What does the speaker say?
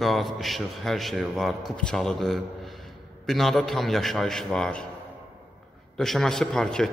Qaz, işıq, hər şey var, kupçalıdır. Binada tam yaşayış var. Döşəməsi parketdir.